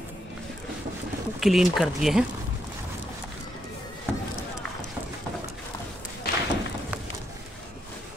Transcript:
Clean कर दिए हैं।